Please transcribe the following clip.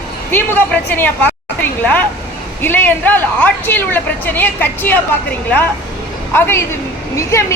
திமுக பிரச்சனையா பார்க்குறீங்களா, இல்லை என்றால் ஆட்சியில் உள்ள பிரச்சனையை கட்சியா பார்க்குறீங்களா? ஆக இது மிக.